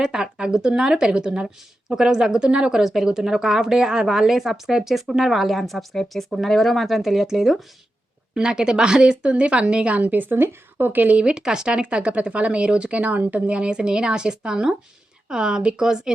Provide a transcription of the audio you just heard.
తగ్గుతున్నారు, పెరుగుతున్నారు. ఒకరోజు తగ్గుతున్నారు, ఒకరోజు పెరుగుతున్నారు. ఒక హాఫ్ డే వాళ్ళే సబ్స్క్రైబ్ చేసుకుంటున్నారు, వాళ్ళే అన్సబ్స్క్రైబ్ చేసుకుంటున్నారు. ఎవరో మాత్రం తెలియట్లేదు. నాకైతే బాధేస్తుంది, ఫన్నీగా అనిపిస్తుంది. Okay, leave it. కష్టానికి తగ్గ ప్రతిఫలం ఏ రోజుకైనా ఉంటుంది అనేసి నేను ఆశిస్తాను. Because.